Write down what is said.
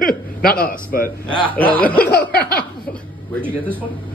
Not us, but. Where'd you get this one?